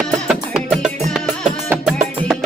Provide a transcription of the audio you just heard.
खड़ी।